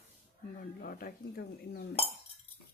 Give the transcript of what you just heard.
ఇంకోండి లోటాకి ఇంకా ఇన్ని ఉన్నాయి.